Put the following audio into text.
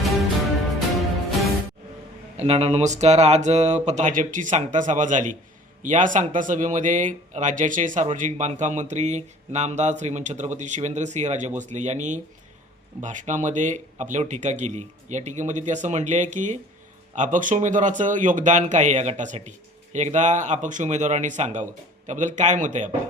नाना नमस्कार. आज भाजपची सांगता सभा झाली. या सांगता सभेमध्ये राज्याचे सार्वजनिक बांधकाम मंत्री नामदार श्रीमंत छत्रपती शिवेंद्रसिंहराजे भोसले यांनी भाषणामध्ये आपल्यावर टीका केली. या टीकेमध्ये ते असं म्हटले आहे की अपक्ष उमेदवाराचं योगदान काय आहे या गटासाठी, हे एकदा अपक्ष उमेदवारांनी सांगावं. त्याबद्दल काय मत आहे आपलं?